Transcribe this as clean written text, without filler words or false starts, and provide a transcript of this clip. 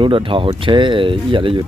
Lub dhau hauv tsheb ib yam li yus.